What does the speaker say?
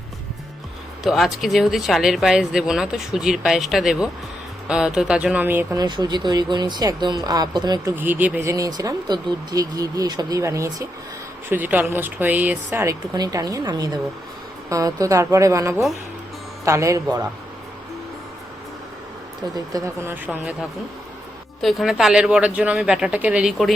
তো আজকে যেহেতু চালের পায়েস দেবো না, তো সুজির পায়েসটা দেবো। তো তার জন্য আমি এখানে সুজি তৈরি করে নিয়েছি। একদম প্রথমে একটু ঘি দিয়ে ভেজে নিয়েছিলাম, তো দুধ দিয়ে ঘি দিয়ে এইসব দিয়ে বানিয়েছি। সুজিটা অলমোস্ট হয়েই এসছে, আর একটুখানি টানিয়ে নামিয়ে দেবো। তো তারপরে বানাবো তালের বড়া। তো দেখতে থাকুন আর সঙ্গে থাকুন। তো এখানে তালের বড়ার জন্য আমি ব্যাটারটাকে রেডি করে।